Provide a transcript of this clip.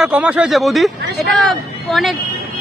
কমাস হয়েছে বৌদি? এটা অনেক।